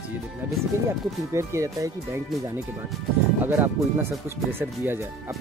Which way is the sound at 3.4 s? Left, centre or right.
Right.